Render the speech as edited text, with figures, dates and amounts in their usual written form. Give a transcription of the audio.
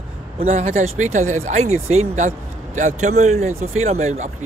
Und dann hat er später erst eingesehen, dass der Terminal so Fehlermeldung.